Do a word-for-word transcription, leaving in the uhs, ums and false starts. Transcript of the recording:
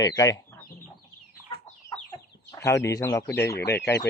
ไก่ ข่าวดีสำหรับผู้ใดอยากได้ไก่ไป